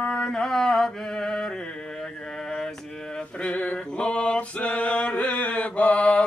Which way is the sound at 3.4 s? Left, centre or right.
Left.